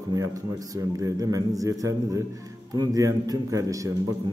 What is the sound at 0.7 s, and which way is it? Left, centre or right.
A man's voice, centre.